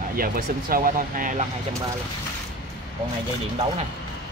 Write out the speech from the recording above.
Giờ vệ sinh sơ qua thôi, 25 230 luôn. Con này dây điện đấu này.